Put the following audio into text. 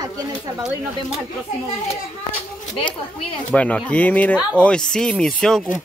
Aquí en El Salvador y nos vemos al próximo video. Besos, cuídense. Bueno, aquí mire, hoy sí, misión cumplida.